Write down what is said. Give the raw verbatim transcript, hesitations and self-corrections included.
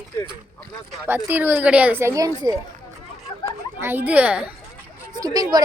பத்து இருபது கிடையாது, செகண்ட்ஸு. நான் இது ஸ்கிப்பிங் போட.